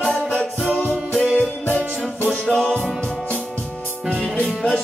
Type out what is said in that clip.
Der gesunde Menschenverstand. Ich bin.